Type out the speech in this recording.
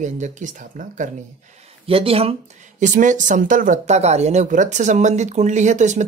व्यंजक की स्थापना करनी है। यदि हम इसमें समतल वृत्ताकार यानी वृत्त से संबंधित कुंडली है तो इसमें